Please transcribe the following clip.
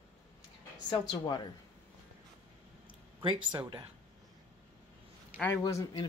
Seltzer water. Grape soda. I wasn't in a